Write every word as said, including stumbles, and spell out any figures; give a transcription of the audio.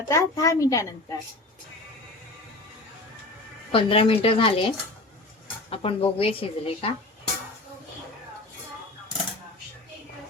आता दहा मिनिटानंतर. पंधरा मिनिटं झाले, आपण बघूया शिजले का.